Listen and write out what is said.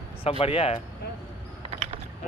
सब बढ़िया है।